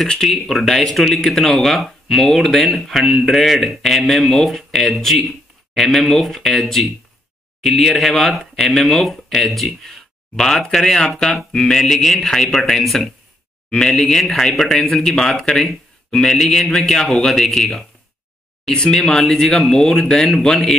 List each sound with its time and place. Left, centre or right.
0.0 s speech: centre